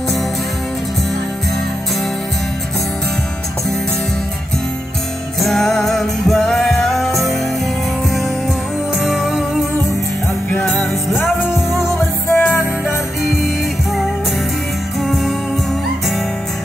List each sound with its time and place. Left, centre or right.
5.4 s music: centre
9.0 s music: centre
10.7 s music: centre
12.0 s music: left
15.0 s music: centre